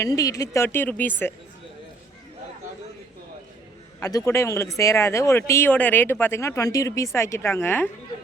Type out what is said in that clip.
2 idli 30 rupees. அது கூட இவங்களுக்கு சேராது. ஒரு டீயோட ரேட்டு பார்த்தீங்கன்னா 20 ருபீஸ் ஆக்கிட்டாங்க.